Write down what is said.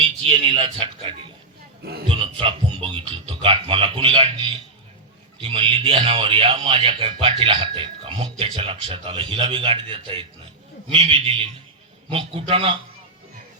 येणीला झटका दिला. त्यानं चापून बघितलं तर गाठ. मला कोणी गाठ दिली? ती म्हणली, ध्यानावर या, माझ्या काय पाठीला हात आहेत का? मग त्याच्या लक्षात आलं, हिला बी गाठ देता येत नाही, मी बी दिली नाही. मग कुठं ना?